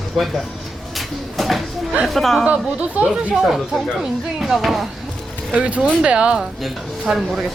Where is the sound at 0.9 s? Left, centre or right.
Centre.